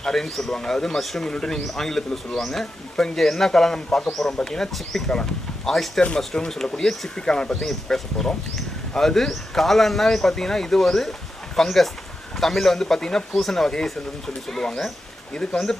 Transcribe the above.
அறைன்னு சொல்லுவாங்க. அதாவது மஷ்ரூம் யூனிட்னு ஆங்கிலத்தில் சொல்லுவாங்க. இப்போ இங்கே என்ன காளான் நம்ம பார்க்க போகிறோம் பார்த்தீங்கன்னா சிப்பி காளான், ஆயிஸ்டர் மஷ்ரூம்னு சொல்லக்கூடிய சிப்பி காளான் பற்றி இப்போ பேச போகிறோம். அது காளான்னாவே பார்த்தீங்கன்னா இது ஒரு ஃபங்கஸ். தமிழில் வந்து பார்த்தீங்கன்னா பூசண வகையை சேர்ந்ததுன்னு சொல்லி சொல்லுவாங்க. இதுக்கு வந்து